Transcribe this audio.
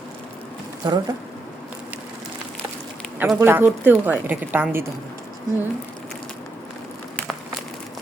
ধরো ওটা। আবার বলে ধরতেও হয়। এটাকে টান দিতে হবে। হুম।